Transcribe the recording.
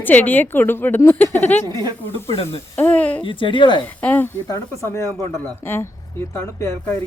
ചെടിയെ ഉടുപ്പിടുന്നു. ചെടികൾക്ക് ഉടുപ്പിടുന്നു. ഈ ചെടികളെ ഈ തണുപ്പ് സമയമാകുമ്പോ ഉണ്ടല്ലോ, ഈ തണുപ്പ് ഏൽക്കാതിരിക്കാൻ.